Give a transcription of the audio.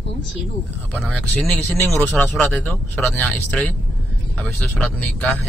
Apa namanya, kesini ngurus surat-surat itu, suratnya istri, habis itu surat nikah.